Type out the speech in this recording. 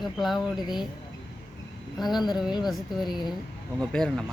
பிளாவோடுதி அலங்காந்தருவில் வசித்து வருகிறேன். உங்கள் பேர் என்னம்மா?